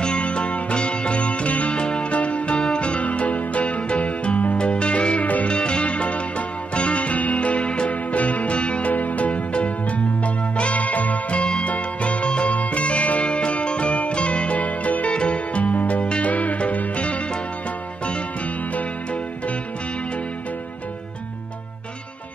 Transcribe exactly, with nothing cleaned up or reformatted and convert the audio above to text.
(no speech)